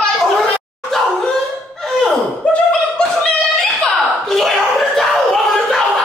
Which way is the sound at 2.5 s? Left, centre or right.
Left.